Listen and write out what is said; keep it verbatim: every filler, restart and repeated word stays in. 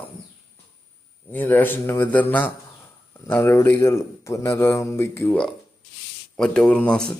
ഈ റേഷൻ വിതരണ നടപടികൾ പുനരാരംഭിക്കുക ഒക്ടോബർ മാസത്തിൽ.